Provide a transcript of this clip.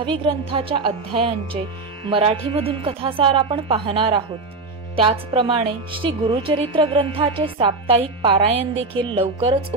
ग्रंथाच्या अध्यायांचे मराठीमधून कथासार आपण पाहणार आहोत. त्याचप्रमाणे श्री गुरुचरित्र ग्रंथाचे साप्ताहिक पारायण देखील लवकरच.